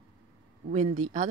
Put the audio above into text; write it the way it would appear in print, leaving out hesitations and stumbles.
When the other